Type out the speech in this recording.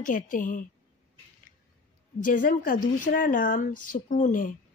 कहते हैं। जज़म का दूसरा नाम सुकून है।